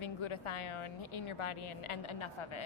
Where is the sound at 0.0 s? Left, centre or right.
Left.